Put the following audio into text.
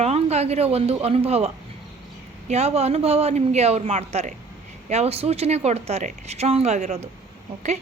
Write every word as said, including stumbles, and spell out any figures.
Strong ಆಗಿರೋ ಒಂದು ಅನುಭವ, ಯಾವ ಅನುಭವ ನಿಮಗೆ ಅವ್ರು ಮಾಡ್ತಾರೆ, ಯಾವ ಸೂಚನೆ ಕೊಡ್ತಾರೆ ಸ್ಟ್ರಾಂಗ್ ಆಗಿರೋದು. ಓಕೆ.